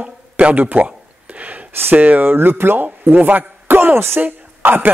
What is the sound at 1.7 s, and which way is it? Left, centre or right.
Speech, right.